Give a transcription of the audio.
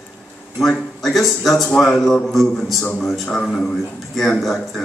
Mike, I guess that's why I love moving so much. I don't know, it began back then.